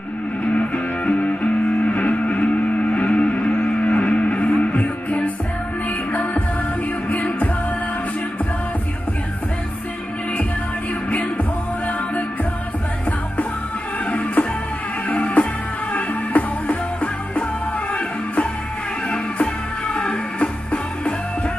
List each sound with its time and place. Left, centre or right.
0.5 s music: left
7.1 s music: left
15.0 s music: left